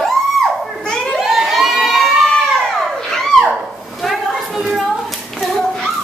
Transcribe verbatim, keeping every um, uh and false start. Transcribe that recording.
Forbidden! Yeah! Where first movie roll?